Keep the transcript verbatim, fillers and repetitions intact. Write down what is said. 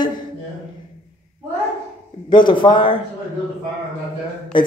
Yeah. What? Built a fire? Somebody built a fire right there. It's